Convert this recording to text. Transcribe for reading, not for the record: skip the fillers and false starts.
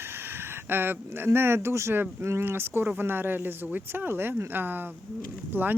Не дуже скоро вона реалізується, але планів.